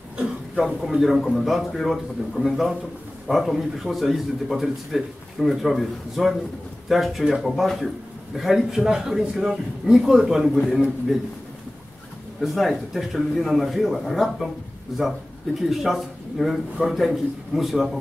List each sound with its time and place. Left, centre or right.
0.2 s throat clearing: centre
0.7 s a man's voice: centre
12.4 s a man's voice: centre